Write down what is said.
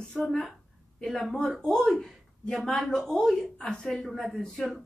Persona, el amor, hoy llamarlo, hoy hacerle una atención.